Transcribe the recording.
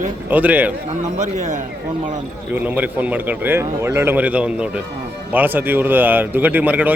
ಹೌದ್ರಿ. ನನ್ನ ನಂಬರ್ಗೆ ಫೋನ್ ಮಾಡೋಣ. ಇವ್ರ ನಂಬರಿಗೆ ಫೋನ್ ಮಾಡ್ಕೊಳ್ರಿ. ಒಳ್ಳೊಳ್ಳೆ ಮರಿ ಇದಾವ ಒಂದು ನೋಡ್ರಿ. ಭಾಳ ಸತಿ ಇವ್ರದ್ದು ದುಗಟಿ ಮಾರ್ಕೆಟ್.